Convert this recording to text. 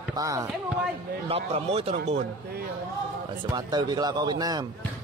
បាទ16-4 បាទសេវាទៅពីកីឡាករវៀតណាម។